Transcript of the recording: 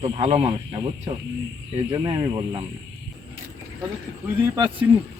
তো ভালো মানুষ না, বুঝছো? এই জন্য আমি বললাম না। তাদের তো খুঁজেই পাচ্ছি না।